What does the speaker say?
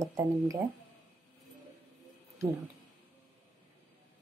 ನಿಮಗೆ ನೋಡಿ.